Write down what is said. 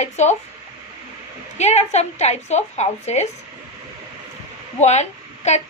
Here are some types of houses. 1.